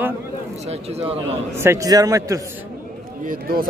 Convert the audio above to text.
8,5. 8,5 aytib turibsiz. 7 olsa.